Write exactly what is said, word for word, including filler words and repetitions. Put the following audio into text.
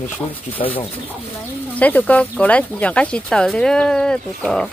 Sẽ tụi cô cô lấy chọn cái gì tờ đi đó tụi cô.